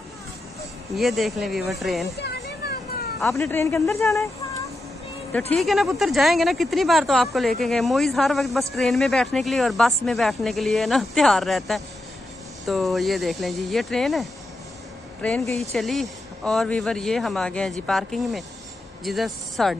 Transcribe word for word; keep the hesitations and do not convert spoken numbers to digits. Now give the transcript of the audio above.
ये देख लें वीवर ट्रेन। आपने ट्रेन के अंदर जाना है तो ठीक है ना पुत्र, जाएंगे ना। कितनी बार तो आपको लेके गए। मोइज हर वक्त बस ट्रेन में बैठने के लिए और बस में बैठने के लिए ना तैयार रहता है। तो ये देख लें जी, ये ट्रेन है, ट्रेन गई चली। और वीवर ये हम आ गए हैं जी पार्किंग में, जिधर।